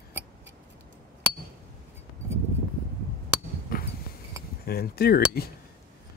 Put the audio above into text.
And in theory,